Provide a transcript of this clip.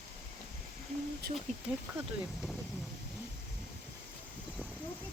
저기 데크도 예쁘게 되어 있네.